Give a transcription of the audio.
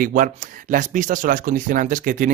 Averiguar las pistas o las condicionantes que tienen.